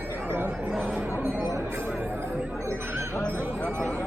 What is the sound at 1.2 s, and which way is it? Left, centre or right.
Speech, right.